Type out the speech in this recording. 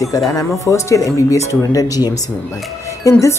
And I'm a first year MBBS student at GMC Mumbai. In this